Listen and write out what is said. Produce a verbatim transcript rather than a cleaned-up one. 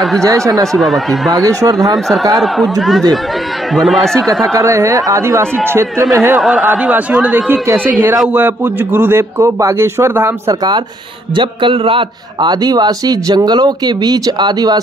की जय सन्यासी बाबा की। बागेश्वर धाम सरकार पूज्य गुरुदेव वनवासी कथा कर रहे हैं, आदिवासी क्षेत्र में है और आदिवासियों ने देखिए कैसे घेरा हुआ है पूज्य गुरुदेव को। बागेश्वर धाम सरकार जब कल रात आदिवासी जंगलों के बीच आदिवासी।